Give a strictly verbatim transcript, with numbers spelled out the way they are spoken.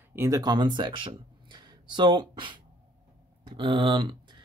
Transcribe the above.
in the comment section. So, um,